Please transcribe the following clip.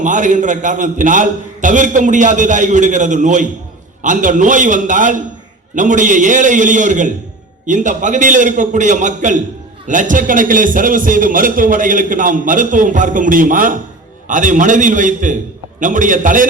மாறுகின்ற காரணத்தினால் தவிர்க்க முடியாததாகி விடுகிறது நோய். அந்த நோய் வந்தால் நம்முடைய ஏழை எளியோர்கள், இந்த பகுதியில் இருக்கக்கூடிய மக்கள் லட்சக்கணக்கிலே செலவு செய்து மருத்துவமனைகளுக்கு நாம் மருத்துவம் பார்க்க முடியுமா? அதை மனதில் வைத்து நம்முடைய தலை.